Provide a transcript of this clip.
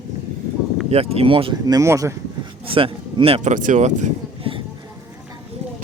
Як і може, не може все не працювати.